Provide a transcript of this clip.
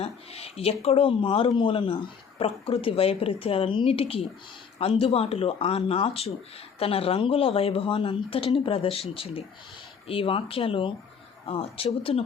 ఎక్కడో మారుమూలన ప్రకృతి వైపరీత్యాలన్నిటికీ అందుబాటులో ఆ నాచు తన రంగుల వైభవాన్ని అంతటిని ప్రదర్శించింది. ఈ వాక్యాలు చెబుతున్న.